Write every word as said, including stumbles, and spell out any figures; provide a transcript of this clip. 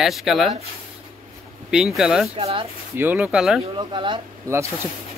Ash colour, pink colour, colour, yellow colour, yellow colour, last হচ্ছে।